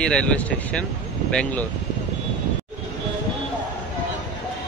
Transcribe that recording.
Railway station, Bengaluru.